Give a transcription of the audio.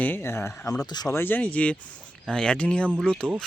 আমরা তো সবাই জানি যে অ্যাডেনিয়াম মূলত